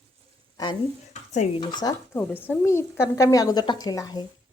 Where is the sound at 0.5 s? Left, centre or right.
Centre.